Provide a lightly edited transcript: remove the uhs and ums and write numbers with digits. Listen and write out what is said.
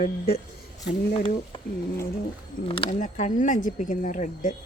Red, നല്ലൊരു ഒരു എന്നാ കണ്ണഞ്ചിപ്പിക്കുന്ന റെഡ്.